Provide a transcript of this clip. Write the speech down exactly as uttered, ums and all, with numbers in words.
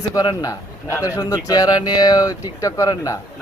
কিছু করেন না? এত সুন্দর চেহারা নিয়ে টিকটক করেন না?